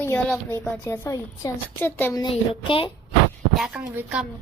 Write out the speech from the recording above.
여러분, 이거 제가 유치원 숙제 때문에 이렇게 야광 물감.